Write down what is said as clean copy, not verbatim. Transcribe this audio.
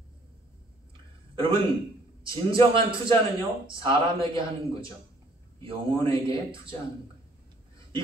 여러분, 진정한 투자는요, 사람에게 하는 거죠. 영혼에게 투자하는 거예요.